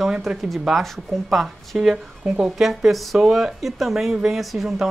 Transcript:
Então entra aqui de baixo, compartilha com qualquer pessoa e também venha se juntar.